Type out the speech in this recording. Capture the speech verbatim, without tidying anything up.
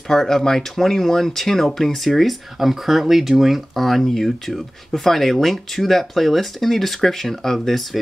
Part of my twenty-one tin opening series I'm currently doing on YouTube. You'll find a link to that playlist in the description of this video.